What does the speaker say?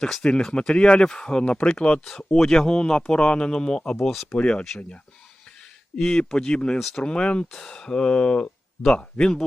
Текстильних матеріалів, наприклад, одягу на пораненому або спорядження. І подібний інструмент, да, він